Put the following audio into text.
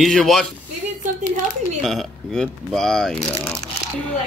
You should watch. Maybe it's something helping me. Goodbye, y'all.